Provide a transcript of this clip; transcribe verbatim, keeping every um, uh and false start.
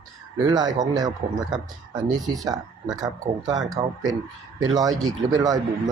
หรือลายของแนวผมนะครับ อันนี้ศีรษะนะครับ โครงสร้างเขาเป็นเป็นรอยหยิกหรือเป็นรอยบุ๋ม